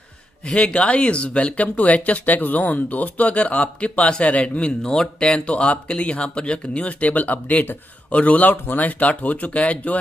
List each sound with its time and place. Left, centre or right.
0.5 s speech: left